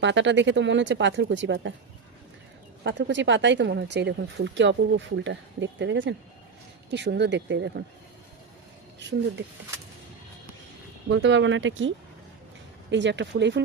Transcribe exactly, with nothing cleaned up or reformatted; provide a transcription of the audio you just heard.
পাতাটা দেখে তো মনে হচ্ছে পাথরকুচি পাতা, পাথরকুচি পাতাই তো মনে হচ্ছে। এই দেখুন ফুল, কি অপূর্ব ফুলটা দেখতে, দেখেছেন কি সুন্দর দেখতে? এই দেখুন সুন্দর দেখতে, বলতে পারবো না এটা কি। এই যে একটা ফুল, এই ফুল।